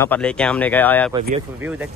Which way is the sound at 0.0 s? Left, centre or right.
Centre.